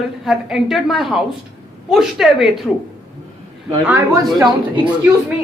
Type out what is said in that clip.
Have entered my house, pushed their way through. I was down. Excuse me.